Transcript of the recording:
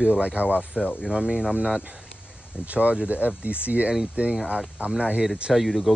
Feel like how I felt, you know what I mean? I'm not in charge of the FDC or anything. I'm not here to tell you to go.